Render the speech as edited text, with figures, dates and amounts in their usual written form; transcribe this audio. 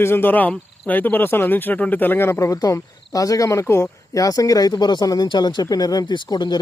Season ద్వారా రైతు భరోసాను అందించినటువంటి తెలంగాణ ప్రభుత్వం తాజాగా మనకు యాసంగి రైతు భరోసాను అందించాలని చెప్పి నిర్ణయం తీసుకోవడం జరిగింది.